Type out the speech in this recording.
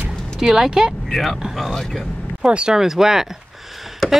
Do you like it? Yeah, I like it. Poor Storm is wet.